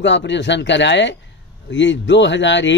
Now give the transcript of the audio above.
का ऑपरेशन कराए, ये 2001।